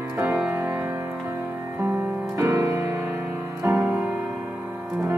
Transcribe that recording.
(no speech)